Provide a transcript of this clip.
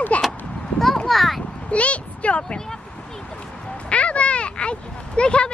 Got one. Let's strawberry. Albert, look how